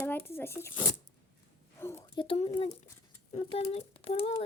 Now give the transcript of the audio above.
Давайте засічку. Фух, я там, напевно, порвала.